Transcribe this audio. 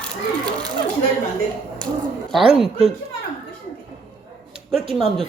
조금만 기다리면 안 돼. 아유, 끓기만 하면 끝인데. 끓기만 하면.